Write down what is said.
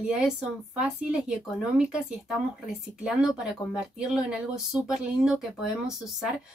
Son fáciles y económicas y estamos reciclando para convertirlo en algo súper lindo que podemos usar.